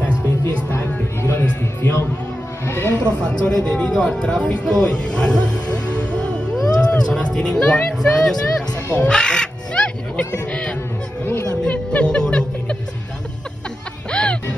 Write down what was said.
Esta especie está en peligro de extinción, entre otros factores debido al tráfico ilegal. Muchas personas tienen guacamayos en casa como mascotas. Debemos preguntarnos, ¿podemos darle todo lo que necesitan?